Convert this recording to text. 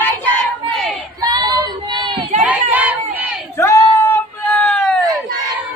जय.